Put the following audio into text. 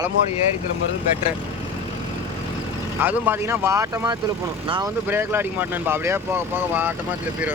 மலைமோடு ஏறி திரும்புறது பெட்ரு. அதுவும் பார்த்தீங்கன்னா வாட்டமாக திருப்பணும். நான் வந்து பிரேக்கில் அடிக்க மாட்டேன்பா, அப்படியே போக போக வாட்டமாக திருப்பிடுவேன்.